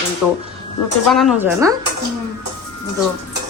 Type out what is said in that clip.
কিন্তু রুটি বানানো যায় না। তো।